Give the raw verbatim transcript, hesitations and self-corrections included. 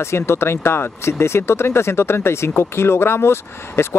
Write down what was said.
ciento treinta, de ciento treinta a ciento treinta y cinco kilogramos, es